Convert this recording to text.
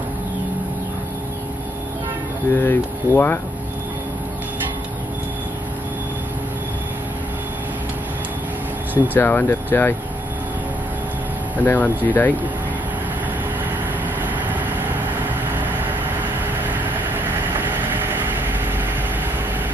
Ghê quá. Xin chào anh đẹp trai. Anh đang làm gì đấy?